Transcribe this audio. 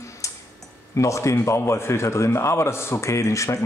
Noch den Baumwollfilter drin, aber das ist okay, den schmeckt